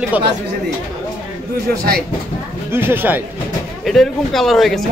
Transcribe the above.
কত? 260। 260। এটা এরকম কালার হয়ে গেছে।